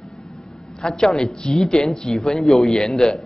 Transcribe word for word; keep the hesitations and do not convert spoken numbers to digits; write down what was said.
他叫你几点几分有缘的。